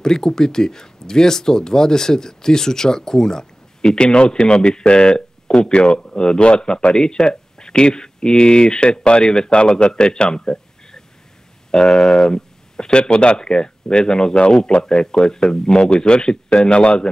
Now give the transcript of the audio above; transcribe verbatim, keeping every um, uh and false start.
Prikupiti dvjesto dvadeset tisuća kuna. I tim novcima bi se kupio dvojac na pariće, skif i šest pari vesala za te čamce. E, sve podatke vezano za uplate koje se mogu izvršiti se nalaze.